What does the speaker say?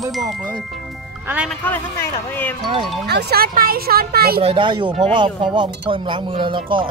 ไม่บอกเลย อะไรมันเข้าไปข้างในเหรอพ่อเอ็ม ใช่ เอาช้อนไปช้อนไป ไม่เป็นไรได้อยู่เพราะว่าพ่อเอ็มล้างมือแล้วแล้วก็